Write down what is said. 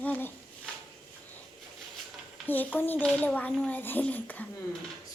झालंय. हे कोणी द्यायले? वानुळा द्यायले का?